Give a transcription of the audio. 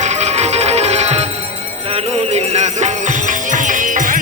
ನಾನು ನಿನ್ನದು.